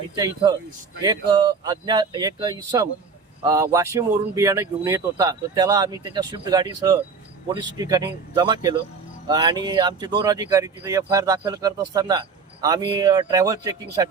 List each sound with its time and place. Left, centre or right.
0.2 s speech: centre